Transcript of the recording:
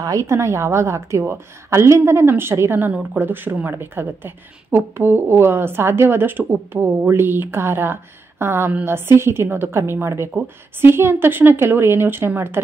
ತಾಯ್ತನ ಯಾವಾಗ ಆಗ್ತೀವೋ ಅಲ್ಲಿಂದನೇ ನಮ್ಮ ಶರೀರನ ನೋಡ್ಕೊಳ್ಳೋದಕ್ಕೆ ಶುರು ಮಾಡಬೇಕಾಗುತ್ತೆ. ಉಪ್ಪು, ಸಾಧ್ಯವಾದಷ್ಟು ಉಪ್ಪು, ಹುಳಿ, ಖಾರ, ಸಿಹಿ ತಿನ್ನೋದು ಕಮ್ಮಿ ಮಾಡಬೇಕು. ಸಿಹಿ ಅಂದ ತಕ್ಷಣ ಕೆಲವರು ಏನು ಯೋಚನೆ ಮಾಡ್ತಾರೆ,